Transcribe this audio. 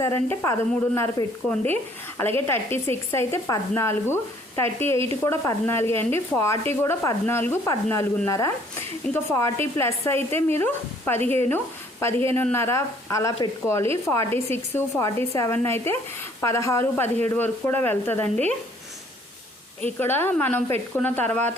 అంటే 13.5 పెట్టుకోండి. అలాగే 36 అయితే 14, 38 కూడా 14 అండి, 40 కూడా 14, 14.5. ఇంకా 40 ప్లస్ అయితే మీరు 15, 15.5 అలా పెట్టుకోవాలి. 46, 47 అయితే 16, 17 వరకు కూడా వెళ్తుందండి. ఇక్కడ మనం పెట్టుకున్న తర్వాత.